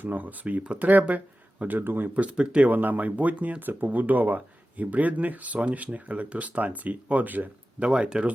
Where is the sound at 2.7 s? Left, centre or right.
Right.